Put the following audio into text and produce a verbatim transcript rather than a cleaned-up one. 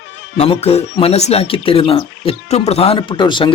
നമുക്ക് മനസ്സിലാക്കി തരുന്ന ഏറ്റവും പ്രധാനപ്പെട്ട ഒരു സംഗതി.